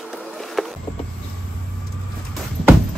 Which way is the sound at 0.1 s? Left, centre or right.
Centre.